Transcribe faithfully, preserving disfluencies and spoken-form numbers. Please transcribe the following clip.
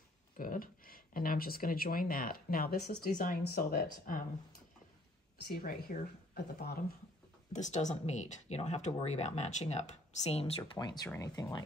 Good. And now I'm just gonna join that. Now this is designed so that, um, see right here at the bottom, this doesn't meet. You don't have to worry about matching up seams or points or anything like